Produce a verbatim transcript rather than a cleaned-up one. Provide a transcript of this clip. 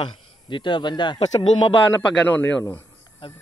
Dito, banda. Basta bumaba na pag gano'n yun. Oh.